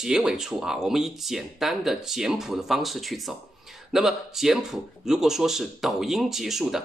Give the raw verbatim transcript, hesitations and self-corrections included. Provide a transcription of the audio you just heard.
结尾处啊，我们以简单的简谱的方式去走。那么简谱如果说是抖音结束的。